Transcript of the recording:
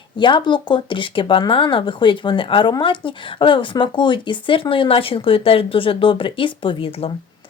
Яблуко, трішки банана, виходять вони ароматні, але смакують із сирною начинкою теж дуже добре, і з повідлом.